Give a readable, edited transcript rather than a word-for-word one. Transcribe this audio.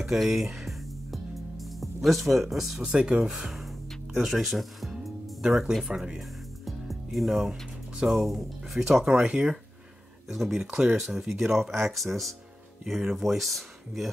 Like a, let's for sake of illustration, directly in front of you. You know, so if you're talking right here, it's gonna be the clearest, and if you get off axis, you hear the voice.